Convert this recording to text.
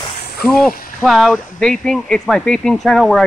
Cool Cloud Vaping. It's my vaping channel where I